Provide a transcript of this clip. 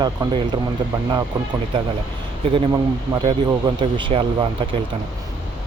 ಹಾಕ್ಕೊಂಡು ಎಲ್ಲರ ಮುಂದೆ ಬಣ್ಣ ಹಾಕ್ಕೊಂಡು ಕುಣಿತಾ ಇದ್ದಾಳೆ, ಇದು ನಿಮಗೆ ಮರ್ಯಾದೆ ಹೋಗುವಂಥ ವಿಷಯ ಅಲ್ವಾ ಅಂತ ಕೇಳ್ತಾನೆ.